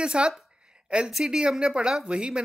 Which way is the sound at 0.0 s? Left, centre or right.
Centre.